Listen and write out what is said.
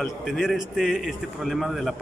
Al tener este problema de la